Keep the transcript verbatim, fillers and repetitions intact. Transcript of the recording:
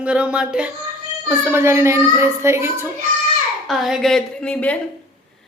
કરવા માટે મસ્ત મજાની નાઈન ફ્રેશ થઈ ગઈ છું. આ હે ગાયત્રીની બેન.